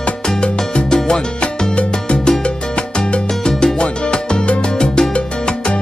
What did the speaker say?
One. One.